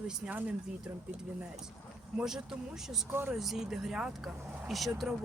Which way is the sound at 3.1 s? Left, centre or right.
Right.